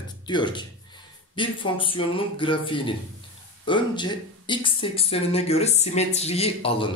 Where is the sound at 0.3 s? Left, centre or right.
Centre.